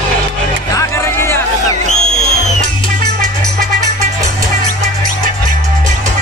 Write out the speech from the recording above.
क्या करेंगे यार?